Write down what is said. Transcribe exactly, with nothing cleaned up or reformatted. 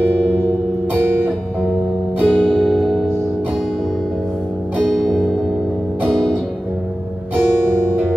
(no speech)